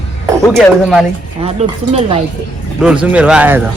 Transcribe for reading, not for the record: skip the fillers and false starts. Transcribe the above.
શું કહેવું છે માલી? હા, 150 મેલવાય છે. 150 મેળવા આવ્યા હતા.